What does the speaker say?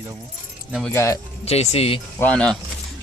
And then we got JC. We're on a.